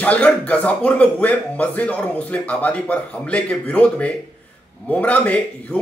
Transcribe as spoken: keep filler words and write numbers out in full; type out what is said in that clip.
विशालगढ़ गजापुर में हुए मस्जिद और मुस्लिम आबादी पर हमले के विरोध में मुंब्रा में।